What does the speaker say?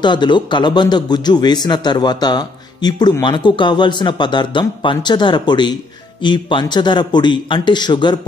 మోతాదులో కలబంద గుజ్జు వేసిన తర్వాత ఇప్పుడు మనకు కావాల్సిన పదార్థం పంచదార పొడి. ఈ పంచదార పొడి అంటే షుగర్.